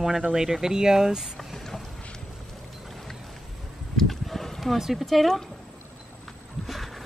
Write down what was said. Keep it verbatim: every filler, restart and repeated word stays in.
One of the later videos. You want a sweet potato?